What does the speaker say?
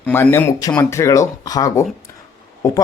ಮಾನ್ಯ ಮುಖ್ಯಮಂತ್ರಿಗಳು ಹಾಗೂ ಉಪ.